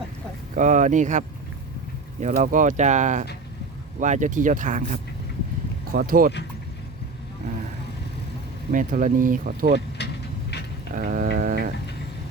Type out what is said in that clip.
ก็นี่ครับ เดี๋ยวเราก็จะ ไหว้เจ้าที่เจ้าทางครับ ขอโทษ แม่ธรณีขอโทษ